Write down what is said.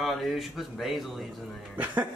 Oh, dude, you should put some basil leaves in there.